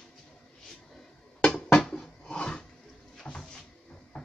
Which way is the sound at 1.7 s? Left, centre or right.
Centre.